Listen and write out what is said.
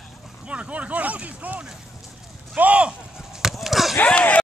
Corner, corner, corner. Ball!